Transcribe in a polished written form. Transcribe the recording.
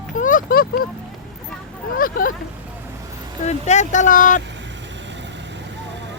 ตื่นเต้นตลอด